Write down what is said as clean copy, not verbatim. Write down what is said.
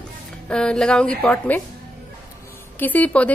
लगाऊंगी पॉट में। किसी भी पौधे।